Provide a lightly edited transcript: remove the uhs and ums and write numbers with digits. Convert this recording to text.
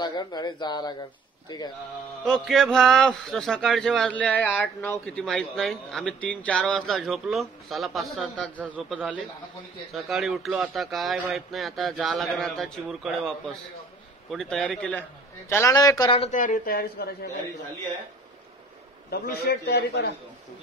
लागन आणि जा लागन, ठीक आहे. ओके भाव, तर सकाळचे वाजले आहे 8-9, किती माहित नाही. आम्ही 3-4 वाजता झोपलो, साला 5-6 तास झोप झाली. सकाळी उठलो, आता काय माहित नाही. आता जा लागणार आता चिमूरकडे वापस. कोणी तयारी केल्या? चला ना, करा ना तयारी. तयारीच करायची आहे. झाली आहे. डब्ल्यू शेट, तयारी करा.